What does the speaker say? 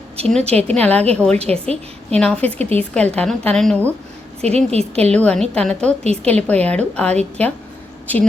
చిన్ను చేతిని అలాగే హోల్డ్ చేసి, నేను ఆఫీస్కి తీసుకువెళ్తాను, తనని నువ్వు సిరిని తీసుకెళ్ళు అని తనతో తీసుకెళ్ళిపోయాడు ఆదిత్య. చిన్ను.